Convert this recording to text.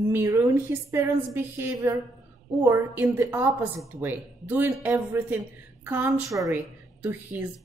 Mirroring his parents' behavior, or in the opposite way, doing everything contrary to his